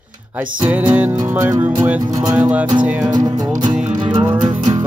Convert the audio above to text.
I sit in my room with my left hand holding your